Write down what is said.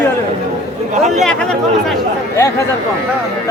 1000 কম।